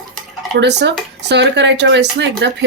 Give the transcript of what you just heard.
थोडंसं सर्व करायच्या वेळेस ना एकदा.